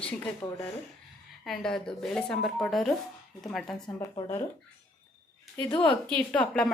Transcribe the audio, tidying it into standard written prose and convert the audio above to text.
ಮೆಣಸಿನ್ಕಾಯಿ powder and ಅದು ಬೇಳೆ ಸಾಂಬಾರು ಪೌಡರು, ಇದು ಮಟನ್ ಸಾಂಬಾರು ಪೌಡರು, ಇದು ಅಕ್ಕಿ ಹಿಟ್ಟು ಹಪ್ಪಳ.